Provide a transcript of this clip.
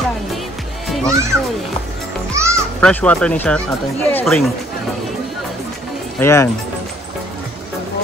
Swimming pool. Fresh water ni siya, ate. Yes. Spring. Ayan.